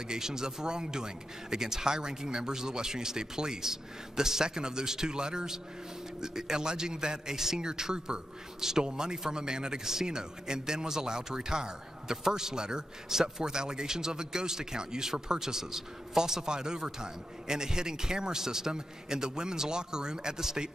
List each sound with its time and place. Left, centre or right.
0.0 s a man's voice: right